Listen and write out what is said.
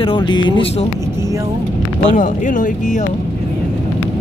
Pero linis oh. IKEA oh. Oo nga, yun oh, IKEA oh.